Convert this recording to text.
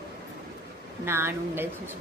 நான் உங்கள்.